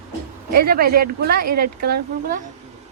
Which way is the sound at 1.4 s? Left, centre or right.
Right.